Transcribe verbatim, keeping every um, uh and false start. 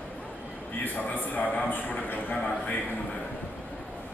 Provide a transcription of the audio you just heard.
ഈ സദസ്സ് ആകാംക്ഷയോടെ കേൾക്കാൻ ആഗ്രഹിക്കുന്നത്.